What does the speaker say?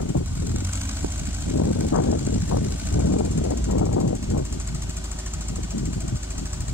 (no speech)